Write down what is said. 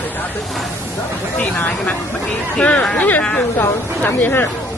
สี่ไม้ใช่ไหมเมื่อกี้สี่ ห้านี่ไงหนึ่งสองสามสี่ห้า